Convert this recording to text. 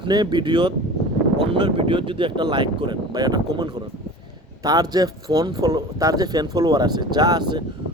আপনি ভিডিও, অন্যের ভিডিও যদি একটা লাইক করেন বা একটা কমেন্ট করেন, তার যে ফ্যান ফলোয়ার আছে, যা আছে।